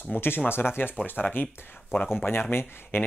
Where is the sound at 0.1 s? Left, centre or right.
Left.